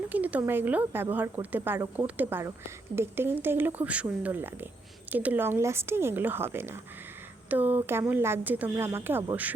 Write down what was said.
কিন্তু তোমরা এগুলো ব্যবহার করতে পারো। দেখতে কিন্তু এগুলো খুব সুন্দর লাগে, কিন্তু লং লাস্টিং এগুলো হবে না। তো কেমন লাগছে তোমরা আমাকে অবশ্যই।